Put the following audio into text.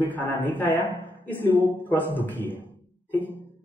खाना नहीं खाया, इसलिए वो थोड़ा सा दुखी है, ठीक।